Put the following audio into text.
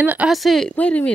And I said, wait a minute.